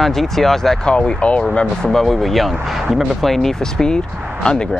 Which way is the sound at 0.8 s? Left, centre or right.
Centre.